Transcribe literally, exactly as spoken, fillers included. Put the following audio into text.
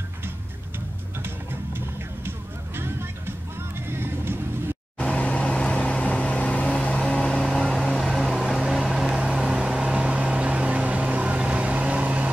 (no speech)